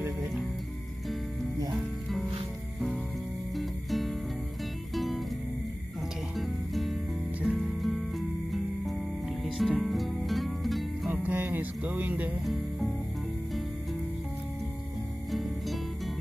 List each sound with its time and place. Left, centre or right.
3.5 s music: centre
6.3 s music: centre
11.2 s music: right
15.3 s music: centre